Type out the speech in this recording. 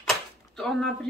Ona.